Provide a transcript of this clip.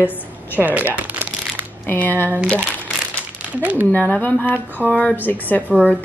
Cheddar, yeah. And I think none of them have carbs except for